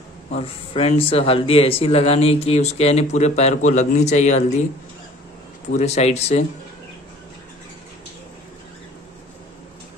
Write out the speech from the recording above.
और फ्रेंड्स हल्दी ऐसी लगानी है कि उसके यानी पूरे पैर को लगनी चाहिए हल्दी पूरे साइड से।